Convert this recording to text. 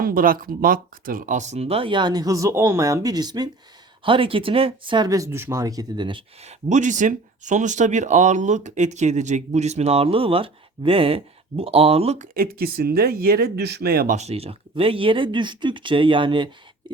Bırakmaktır aslında. Yani hızı olmayan bir cismin hareketine serbest düşme hareketi denir. Bu cisim sonuçta bir ağırlık etki edecek. Bu cismin ağırlığı var ve bu ağırlık etkisinde yere düşmeye başlayacak. Ve yere düştükçe yani